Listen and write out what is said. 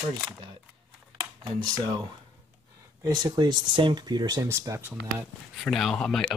Purchased with that. And so basically it's the same computer, same specs on that. For now, I might